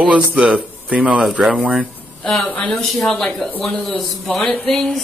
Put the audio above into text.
What was the female that was driving wearing? I know she had like one of those bonnet things.